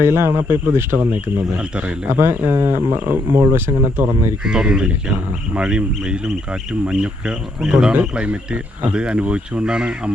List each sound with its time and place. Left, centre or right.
0.0 s speech: right
2.1 s speech: right
4.4 s speech: centre